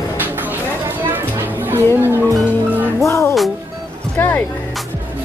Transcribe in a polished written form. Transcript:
Yummy. Wow. Kijk.